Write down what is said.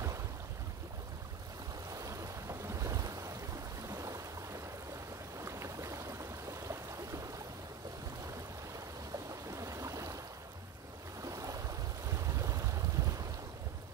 (no speech)